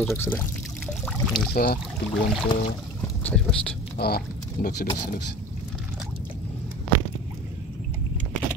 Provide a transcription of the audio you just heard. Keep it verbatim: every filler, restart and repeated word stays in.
ঢুকছে রে। একটু ঘুরান তো। চার পাঁচটা। আহ ঢুকছে ঢুকছে ঢুকছে।